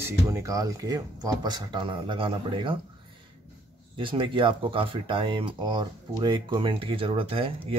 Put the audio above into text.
इसी को निकाल के वापस हटाना लगाना पड़ेगा, जिसमें कि आपको काफ़ी टाइम और पूरे इक्विपमेंट की ज़रूरत है। ये।